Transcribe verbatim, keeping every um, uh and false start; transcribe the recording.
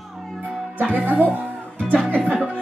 잘했다고? 잘했다고.